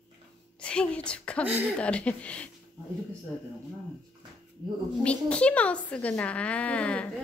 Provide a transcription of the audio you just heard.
생일 축하합니다래. 아, 이렇게 써야 되는구나. 이거 미키마우스구나.